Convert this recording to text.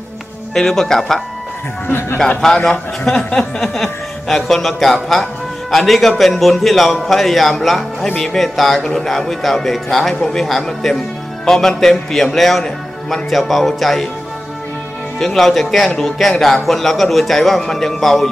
ไม่รู้ประกาศพระ กราบพระเนาะ คนมากราบพระอันนี้ก็เป็นบุญที่เราพยายามละให้มีเมตตากรุณามุทิตาอุเบกขาให้พรหมวิหารมันเต็มพอมันเต็มเปี่ยมแล้วเนี่ยมันจะเบาใจถึงเราจะแกล้งดูแกล้งด่าคนเราก็ดูใจว่ามันยังเบา